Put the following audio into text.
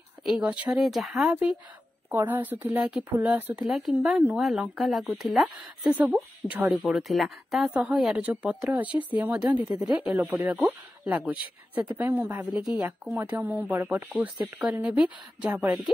ଏଇ ଗଛରେ ଯାହା ବି କଢ଼ ଆସୁଥିଲା କି ଫୁଲ ଆସୁଥିଲା କିମ୍ବା ନୂଆ ଲଙ୍କା ଲାଗୁଥିଲା, ସେସବୁ ଝଡ଼ି ପଡ଼ୁଥିଲା। ତା ସହ ୟାର ଯେଉଁ ପତ୍ର ଅଛି, ସିଏ ମଧ୍ୟ ଧୀରେ ଧୀରେ ୟେଲୋ ପଡ଼ିବାକୁ ଲାଗୁଛି। ସେଥିପାଇଁ ମୁଁ ଭାବିଲି କି ୟାକୁ ମଧ୍ୟ ମୁଁ ବଡ଼ ପଟକୁ ସିଫ୍ଟ କରିନେବି, ଯାହାଫଳରେ କି।